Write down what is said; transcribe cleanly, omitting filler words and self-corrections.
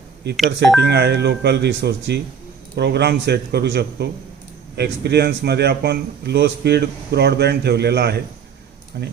इतर सेटिंग आहे लोकल रिसोर्सची, प्रोग्राम सेट करू शकतो. एक्सपिरियन्समध्ये आपण low speed broadband ठेवलेला आहे आणि.